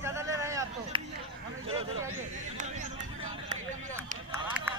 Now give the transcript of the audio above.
ज्यादा ले रहे हैं आप तो।